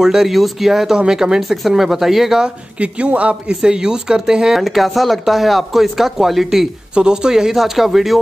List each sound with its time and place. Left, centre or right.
0.0 s speech: centre
2.4 s speech: right
3.6 s speech: centre
4.6 s speech: centre